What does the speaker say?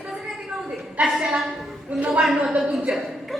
कसं काय ते कळू दे. कशाला पुन्हा भांडण होतं तुमच्यात.